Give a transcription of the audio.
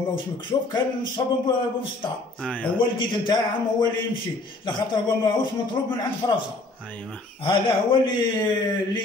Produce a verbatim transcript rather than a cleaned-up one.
ماهوش مكشوف، كان مصطفى بومسطا. أيوة. هو ال guide نتاعهم، هو اللي يمشي، لخاطر هو ماهوش مطلوب من عند فرنسا. أيوه. هذا هو اللي اللي.